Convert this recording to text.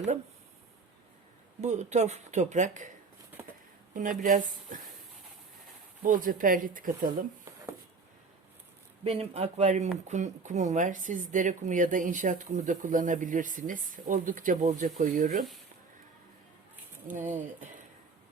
Bu torf toprak. Buna biraz bolca perlit katalım. Benim akvaryumun kumum var. Siz dere kumu ya da inşaat kumu da kullanabilirsiniz. Oldukça bolca koyuyorum.